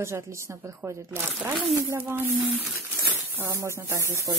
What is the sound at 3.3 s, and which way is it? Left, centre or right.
Speech, right.